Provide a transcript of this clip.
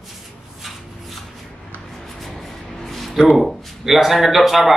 Tuh, gelasnya ngedrop sahabat.